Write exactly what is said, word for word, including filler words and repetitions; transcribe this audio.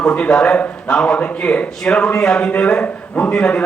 ಕೊಟ್ಟಿದ್ದಾರೆ. ನಾವು ಅದಕ್ಕೆ ಚಿರಋಣಿಯಾಗಿದ್ದೇವೆ. ಮುಂದಿನ ದಿನ.